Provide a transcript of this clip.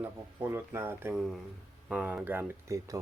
Napupulot na ating mga gamit dito.